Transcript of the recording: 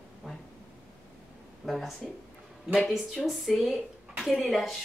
Ouais. Bah merci. Ma question c'est, quelle est la